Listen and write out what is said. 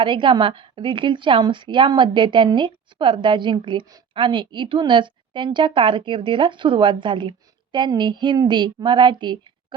Saregama little champs यामध्ये त्यांनी स्पर्धा जिंकली आणि इथूनच त्यांच्या कारकिर्दीला सुरुवात झाली. त्यांनी हिंदी, मराठी.